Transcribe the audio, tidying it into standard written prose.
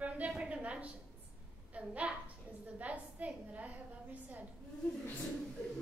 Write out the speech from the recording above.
From different dimensions. And that is the best thing that I have ever said.